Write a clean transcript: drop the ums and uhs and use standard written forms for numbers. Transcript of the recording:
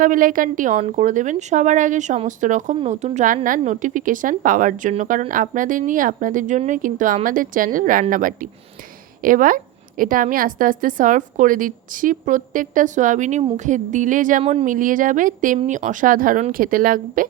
Bell আইকনটি on করে দেবেন সবার আগে সমস্ত রকম নতুন রান্নার নোটিফিকেশান পাওয়ার জন্য, কারণ আপনাদের নিয়ে আপনাদের জন্যই কিন্তু আমাদের চ্যানেল রান্নাবাটি। এবার এটা আমি আস্তে আস্তে সার্ভ করে দিচ্ছি। প্রত্যেকটা সয়াবিনই মুখে দিলে যেমন মিলিয়ে যাবে, তেমনি অসাধারণ খেতে লাগবে।